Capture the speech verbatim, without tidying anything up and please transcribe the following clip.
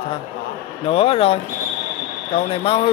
Sao? Nữa rồi. Cầu này mau hư.